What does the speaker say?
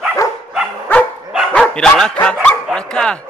Mira, Alaska, Alaska.